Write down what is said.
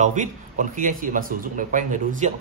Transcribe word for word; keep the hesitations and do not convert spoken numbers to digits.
Đầu vít. Còn khi anh chị mà sử dụng để quay người đối diện.